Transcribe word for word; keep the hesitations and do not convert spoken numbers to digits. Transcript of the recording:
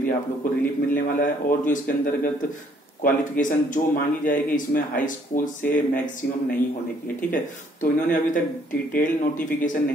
भी आप लोग को रिलीफ मिलने वाला है। और जो इसके अंतर्गत क्वालिफिकेशन जो मांगी जाएगी इसमें हाई स्कूल से मैक्सिमम नहीं होने की है, ठीक है। तो इन्होंने अभी तक डिटेल नोटिफिकेशन।